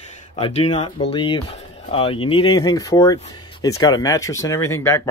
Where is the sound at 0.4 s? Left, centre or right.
Centre.